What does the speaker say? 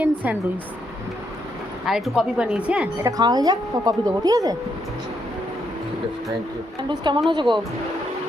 Sandwich আর একটু coffee বানিয়েছি। হ্যাঁ, এটা খাওয়া হয়ে যাক, তো কফি দেবো, ঠিক আছে? ঠিক আছে, thank you. Sandwich কেমন হয়েছে গো?